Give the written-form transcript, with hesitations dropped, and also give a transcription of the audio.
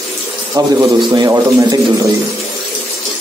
अब देखो दोस्तों ये ऑटोमेटिक धुल रही है।